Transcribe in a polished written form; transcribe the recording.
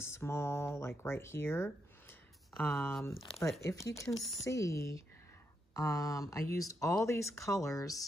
Small, like right here. But if you can see, I used all these colors.